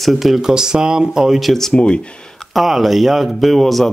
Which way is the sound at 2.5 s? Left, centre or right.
Centre.